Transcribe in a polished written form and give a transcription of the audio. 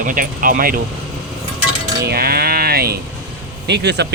ผมจะเอามาให้ดู นี่ไง นี่คือสป